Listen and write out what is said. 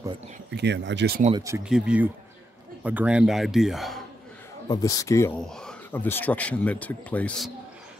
But again, I just wanted to give you a grand idea of the scale of destruction that took place.